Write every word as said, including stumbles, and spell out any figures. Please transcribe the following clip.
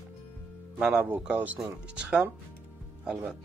Mana bu qavsning ichi ham albatta.